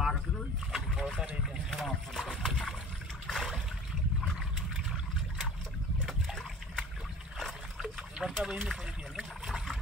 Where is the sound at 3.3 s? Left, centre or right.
Centre.